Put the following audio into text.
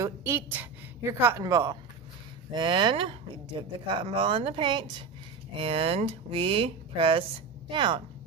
Eat your cotton ball. Then we dip the cotton ball in the paint and we press down.